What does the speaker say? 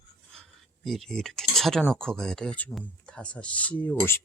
미리 이렇게 차려놓고 가야 돼요. 지금 5시 50.